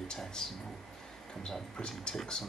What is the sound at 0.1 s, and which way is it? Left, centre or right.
Speech, centre.